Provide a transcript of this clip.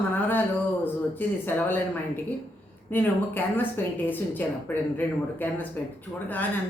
మనవరాలు వచ్చింది సెలవులని మా ఇంటికి. నేను క్యాన్వాస్ పెయింట్ వేసి ఉంచాను అప్పుడే, 2-3 క్యాన్వాస్ పెయింట్. చూడగానే.